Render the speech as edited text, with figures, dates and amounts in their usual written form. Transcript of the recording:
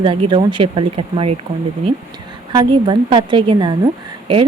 Round ಶೇಪಲ್ಲಿ cut ಮಾಡಿ ಇಟ್ಕೊಂಡಿದ್ದೀನಿ. ಹಾಗೆ ಒಂದು ಪಾತ್ರೆಗೆ ನಾನು 2.